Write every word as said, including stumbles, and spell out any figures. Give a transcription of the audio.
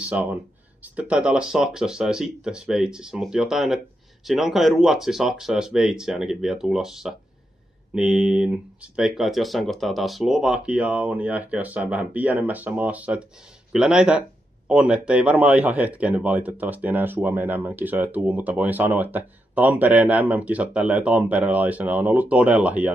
On. Sitten taitaa olla Saksassa ja sitten Sveitsissä, mutta jotain, että siinä on kai Ruotsi, Saksa ja Sveitsi ainakin vielä tulossa. Niin sitten veikkaa, että jossain kohtaa taas Slovakia on ja ehkä jossain vähän pienemmässä maassa. Et kyllä näitä on, että ei varmaan ihan hetkeen nyt valitettavasti enää Suomeen M M-kisoja tuu, mutta voin sanoa, että Tampereen M M-kisat tälleen tamperelaisena on ollut todella hieno.